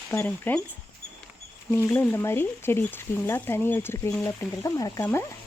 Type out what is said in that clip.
பாருங்கள் ஃப்ரெண்ட்ஸ், நீங்களும் இந்த மாதிரி செடி வச்சுருக்கீங்களா, தனியாக வச்சுருக்கிறீங்களா அப்படிங்கிறத மறக்காமல்.